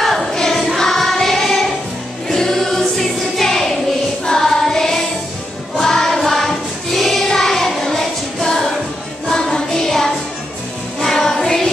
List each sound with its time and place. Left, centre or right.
0.0 s child singing: centre
2.2 s choir: centre
4.3 s singing: centre
5.8 s choir: centre
9.3 s music: centre